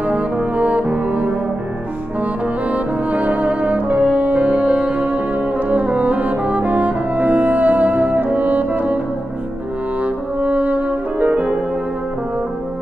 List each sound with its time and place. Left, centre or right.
0.0 s brass instrument: right
2.7 s brass instrument: right
10.0 s music: right